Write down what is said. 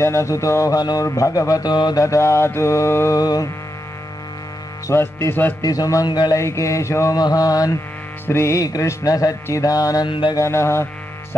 जनसुतो हनुर्भगवतो ददातु। स्वस्ति स्वस्ति सुमङ्गलैकेशो महान् श्रीकृष्ण सच्चिदानन्दगणः।